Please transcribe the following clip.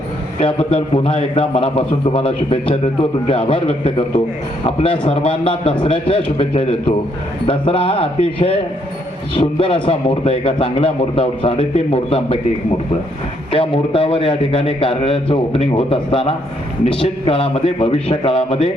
त्याबद्दल पुन्हा एकदा मनापासून तुम्हाला शुभेच्छा देतो, तुमचे आभार व्यक्त करतो. आपल्या सर्वांना दसऱ्याच्या शुभेच्छा देतो. दसरा हा अतिशय सुंदर असा मुहूर्त आहे. एका चांगल्या मुहूर्तावर, 3.5 मुहूर्तांपैकी एक मुहूर्त, त्या मुहूर्तावर या ठिकाणी कार्यालयाचं ओपनिंग होत असताना निश्चित काळामध्ये, भविष्य काळामध्ये.